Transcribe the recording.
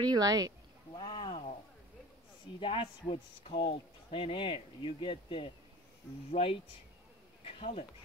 Pretty light. Wow. See, that's what's called plein air. You get the right color.